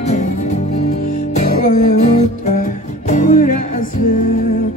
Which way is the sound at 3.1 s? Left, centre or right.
Centre.